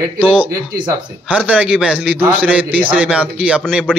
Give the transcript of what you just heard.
तो रेट के हिसाब से हर तरह की भैंस ली, दूसरे तीसरे ब्यांत की अपने बड़ी।